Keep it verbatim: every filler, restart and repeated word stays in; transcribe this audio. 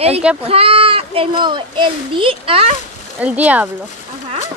¿El qué, pues? Ja, eh, no, el día. El diablo. Ajá.